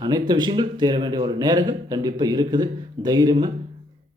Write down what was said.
அனைத்து விஷயங்கள் தேர வேண்டிய ஒரு நேரங்கள் கண்டிப்பாக இருக்குது. தைரியமாக.